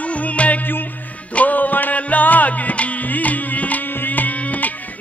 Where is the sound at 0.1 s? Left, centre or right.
Left.